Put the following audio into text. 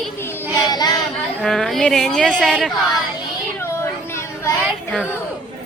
మీరేం చేశారు?